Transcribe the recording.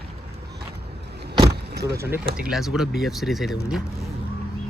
చూడొచ్చండి, ప్రతి గ్లాస్ కూడా బిఎఫ్ సిరీస్ అయితే ఉంది.